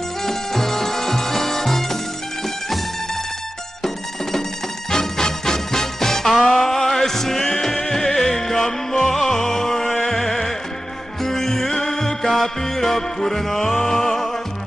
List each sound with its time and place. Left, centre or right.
0.2 s music: centre
4.9 s music: centre